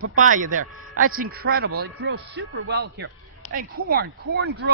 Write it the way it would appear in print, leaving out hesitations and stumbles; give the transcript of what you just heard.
Papaya there. That's incredible. It grows super well here. And corn. Corn grows.